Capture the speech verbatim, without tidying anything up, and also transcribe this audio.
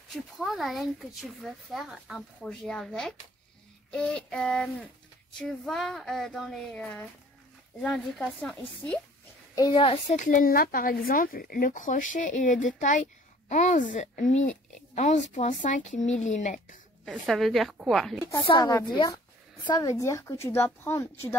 Tu prends la laine que tu veux faire un projet avec et euh, tu vas euh, dans les euh, indications ici. Et là, cette laine-là, par exemple, le crochet, il est de taille onze mi- onze virgule cinq millimètres. Ça veut dire quoi? Ça veut dire, ça veut dire que tu dois prendre, tu dois.